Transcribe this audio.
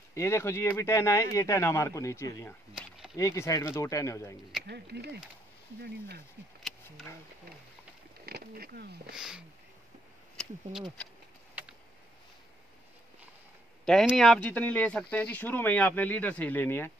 ये देखो जी, ये भी टहना है, ये टहना हमारे को नहीं चाहिए जी। यहाँ एक ही साइड में दो टहने हो जाएंगे जी। टहनी आप जितनी ले सकते हैं जी, शुरू में ही आपने लीडर से ही लेनी है।